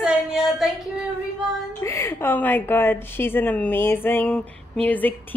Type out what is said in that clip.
Sanya. Thank you, everyone. Oh my God, she's an amazing music